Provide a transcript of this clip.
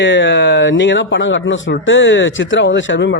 நீங்கள் தான் பணம் கட்டணும்னு சொல்லிட்டு சித்ரா வந்து ஷர்மி.